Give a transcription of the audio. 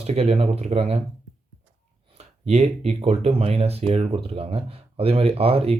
First கேள்வி என்ன கொடுத்துருக்குறாங்க? ஏ ஈக்குவல் டு -7 கொடுத்துருக்காங்க. அதே மாதிரி ஆர்.